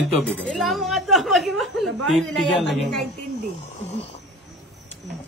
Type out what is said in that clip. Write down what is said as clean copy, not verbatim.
Tubig. Kailangan mo nga ito mag-iwala. Tigan lagi. Kaintindi.